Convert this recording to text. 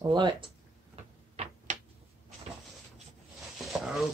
I love it.